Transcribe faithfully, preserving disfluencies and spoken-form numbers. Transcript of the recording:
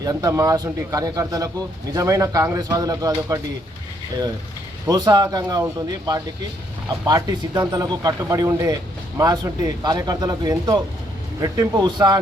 ఇదంతా మా అసొంటి కార్యకర్తలకు, నిజమైన కాంగ్రెస్ వాదులకు అదొకటి ఏ, ప్రోత్సాహకంగా ఉంటుంది పార్టీకి. ఆ పార్టీ సిద్ధాంతాలకు కట్టుబడి ఉండే మా అసొంటి కార్యకర్తలకు ఎంతో రెట్టింపు ఉత్సాహాన్ని.